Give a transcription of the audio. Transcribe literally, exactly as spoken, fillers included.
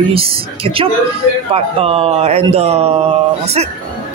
Ketchup, but uh, and the what's that?